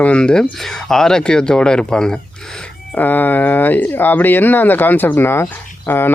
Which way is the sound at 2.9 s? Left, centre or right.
Left.